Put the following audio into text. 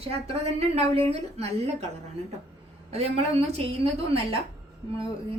പക്ഷെ അത്ര തന്നെ ഉണ്ടാവില്ലെങ്കിൽ നല്ല കളറാണ് കേട്ടോ. അത് നമ്മളൊന്നും ചെയ്യുന്നതൊന്നല്ല, നമ്മൾ.